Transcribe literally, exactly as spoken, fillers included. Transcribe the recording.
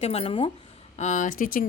మనము స్టిచ్చింగ్.